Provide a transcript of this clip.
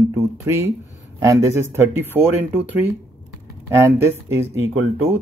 Into 3, and this is 34 into 3, and this is equal to